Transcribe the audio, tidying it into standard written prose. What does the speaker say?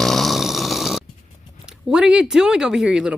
What are you doing over here, you little